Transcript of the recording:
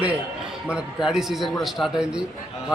మనకు paddy season కూడా start అయింది.